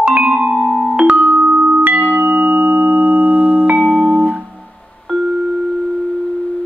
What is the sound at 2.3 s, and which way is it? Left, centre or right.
Tuning fork, right.